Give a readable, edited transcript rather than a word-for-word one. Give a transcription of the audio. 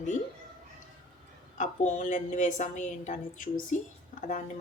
ఆ పోన్లు ఎన్ని వేసాము ఏంటి అనేది చూసి దాన్ని.